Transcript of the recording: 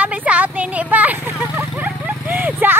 Kami sa nini ba? Sa.